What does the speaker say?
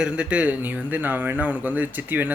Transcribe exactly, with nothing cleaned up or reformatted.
இருந்துட்டு நீ வந்து நான் வேணா உனக்கு வந்து சித்தி வேணா.